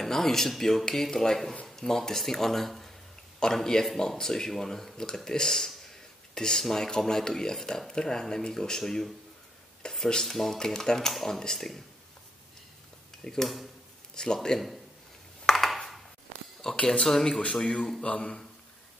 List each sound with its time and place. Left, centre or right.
0.0 s speech: centre
13.2 s speech: centre
15.4 s a sound: centre
16.7 s speech: left
17.0 s speech: centre
18.0 s speech: centre